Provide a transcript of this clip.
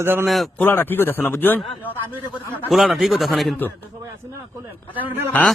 কারণে খোলাটা ঠিক হইতাছে না, বুঝছেন? খোলাটা ঠিক হইতাছে না কিন্তু। হ্যাঁ।